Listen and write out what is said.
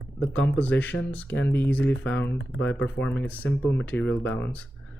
The compositions can be easily found by performing a simple material balance.